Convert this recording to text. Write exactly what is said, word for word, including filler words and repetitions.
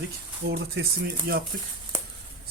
Orada testini yaptık.